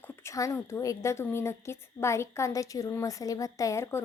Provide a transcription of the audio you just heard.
खूप छान होतो. एकदा तुम्ही नक्कीच बारीक कांदा चिरून मसाले भात तयार करून.